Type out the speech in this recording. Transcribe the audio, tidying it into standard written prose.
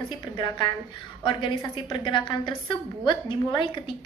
Pergerakan. Organisasi pergerakan tersebut dimulai ketika